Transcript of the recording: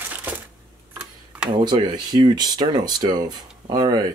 And it looks like a huge sterno stove. Alright.